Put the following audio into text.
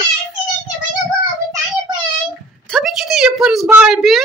Sürekli bana bu havuzdan yapın. Tabii ki de yaparız Barbie.